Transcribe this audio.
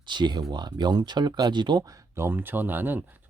지혜와 명철까지도 넘쳐나는.